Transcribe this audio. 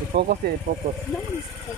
I-focus eh, i-focus.